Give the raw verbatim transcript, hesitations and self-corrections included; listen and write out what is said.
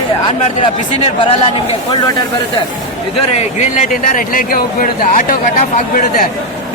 On ಮಾಡ್ತೀರಾ, ಬಿಸಿ ನೀರು ಬರಲ್ಲ ನಿಮಗೆ, ಕೋಲ್ಡ್ ವಾಟರ್ ಬರುತ್ತೆ. ಇದು ಗ್ರೀನ್ ಲೈಟ್ ಇಂದ ರೆಡ್ ಲೈಟ್ಗೆ ಹೋಗ್ಬಿಡುತ್ತೆ, auto cut off ಆಗ್ಬಿಡುತ್ತೆ.